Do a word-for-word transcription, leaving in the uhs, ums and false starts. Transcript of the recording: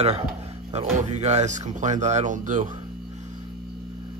That all of you guys complain that I don't do.